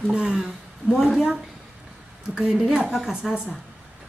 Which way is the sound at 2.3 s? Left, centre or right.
Centre.